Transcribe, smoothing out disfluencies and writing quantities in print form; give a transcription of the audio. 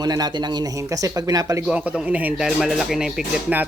Muna natin ang inahin kasi pag pinapaliguan ko tong inahin dahil malalaki na yung piglet natin.